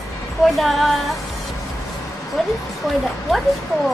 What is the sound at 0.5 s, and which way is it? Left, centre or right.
Music, centre.